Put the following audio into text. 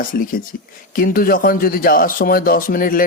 লিখেছি। কিন্তু যখন যদি যাওয়ার সময় 10 মিনিট লেট।